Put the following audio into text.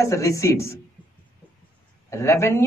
Receipts. Revenue.